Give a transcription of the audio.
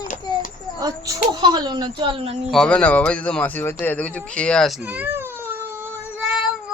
ও চলো না, চলো না, নিয়ে হবে না বাবা, তুই তো মাসির বাড়িতে এত কিছু খেয়ে আসলি।